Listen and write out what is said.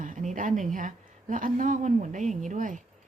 อันนี้ด้านหนึ่งค่ะแล้วอันนอกมันหมุนได้อย่างนี้ด้วย